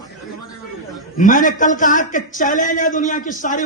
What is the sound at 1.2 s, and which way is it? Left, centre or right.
A man's voice, left.